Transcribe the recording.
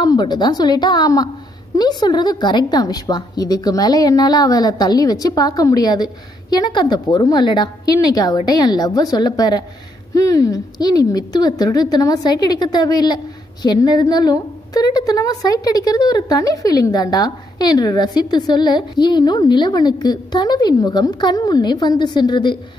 அம்புட்டு தான் சொல்லிட்டா. ஆமா, நீ சொல்றது கரெக்ட் தான் விஸ்வா. இதுக்கு மேல என்னால அவளை தள்ளி வச்சு பார்க்க முடியாது. எனக்கு அந்த பொறுமை இல்லடா. இன்னைக்கு அவட்ட என் லவ்வை சொல்ல போறேன். இனி மித்துவை திருட்டுத்தனமா சைட் அடிக்க தேவையில்லை. என்ன இருந்தாலும் திருட்டுத்தனமா சைட் அடிக்கிறது ஒரு தனி ஃபீலிங் தாண்டா என்று ரசித்து சொல்ல, ஏனோ நிலவனுக்கு தனுவின் முகம் கண் முன்னே வந்து சென்றது.